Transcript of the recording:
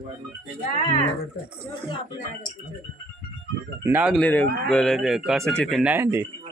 नागले रे का सोचे थे ना।